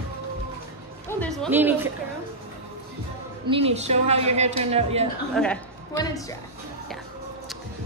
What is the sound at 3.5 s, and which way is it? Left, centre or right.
A woman's voice, centre.